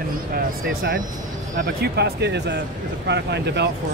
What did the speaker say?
Stateside. But Q Posket is a product line developed for